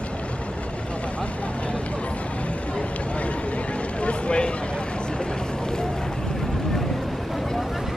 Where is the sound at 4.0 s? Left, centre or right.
Left.